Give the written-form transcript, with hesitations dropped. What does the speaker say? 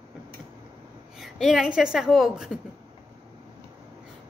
Ayan ang isasahog.